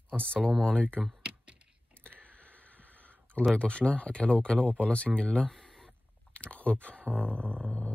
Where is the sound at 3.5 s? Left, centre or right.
Left.